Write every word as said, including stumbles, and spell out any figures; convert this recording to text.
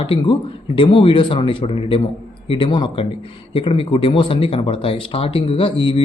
Starting demo videos అని ఉన్నాయి చూడండి, డెమో. ఈ డెమో నొక్కండి. ఇక్కడ మీకు డెమోస్ అన్నీ కనపడతాయి. స్టార్టింగ్గా ఈ.